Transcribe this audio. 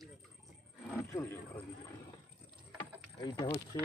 এইটা হচ্ছে।